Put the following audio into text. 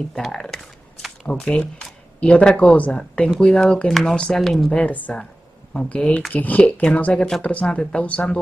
Evitar, ¿ok? Y otra cosa, ten cuidado que no sea la inversa, ¿ok? Que no sea que esta persona te está usando.